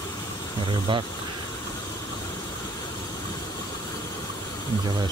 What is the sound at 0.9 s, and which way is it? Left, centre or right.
Speech, centre.